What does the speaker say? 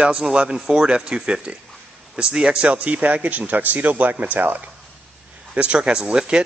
2011 Ford F-250. This is the XLT package in tuxedo black metallic. This truck has a lift kit.